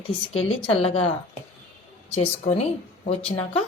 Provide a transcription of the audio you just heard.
తీసుకెళ్ళి చల్లగా చేసుకొని వచ్చినాక.